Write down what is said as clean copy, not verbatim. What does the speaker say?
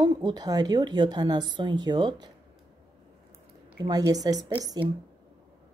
877։ Հիմա ես այսպես իմ